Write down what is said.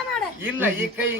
ಇಲ್ಲ, ಈ ಕೈ.